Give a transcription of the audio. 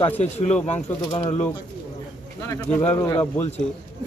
কাছে ছিল মাংস দোকানের লোক, যেভাবে ওরা বলছে।